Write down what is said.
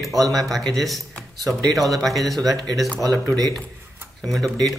All my packages. So update all the packages so that it is all up to date. So I'm going to update